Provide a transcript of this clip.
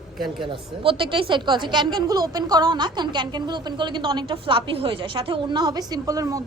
Can can আছে। প্রত্যেকটাই set করা আছে। Can can গুলো ওপেন করাও না, কারণ can can গুলো ওপেন করলে কিন্তু অনেকটা ফ্লাপি হয়ে যায়। সাথে ওড়না হবে সিম্পলের মধ্যে।